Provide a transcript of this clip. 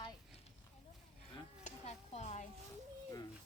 ปราสาทควาย อืม